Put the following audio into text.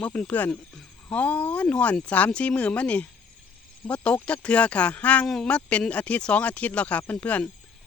เมื่อเพื่อนๆฮ้อนฮ้อน3-4มื้อมานี่ บ่ตกจักเทื่อค่ะห่างมาเป็นอาทิตย์2อาทิตย์แล้วค่ะเพื่อนๆ